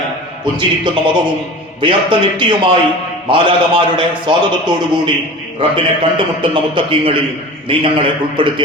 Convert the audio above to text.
പുഞ്ചിരിക്കുന്ന മുഖവും വിയർത്ത നെറ്റിയുമായി മാലാഖമാരുടെ സ്വാഗതത്തോടുകൂടി റബ്ബിനെ കണ്ടുമുട്ടുന്ന മുത്തഖീങ്ങളിൽ നീ ഞങ്ങളെ ഉൾപ്പെടുത്തി.